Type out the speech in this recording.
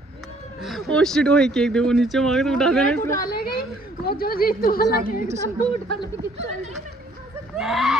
Oh shit, ओए cake देखो नीचे मांगे तो उठा देना इसको। उठा ले गई वो जो जीत वाला केक था वो उठा लेगी।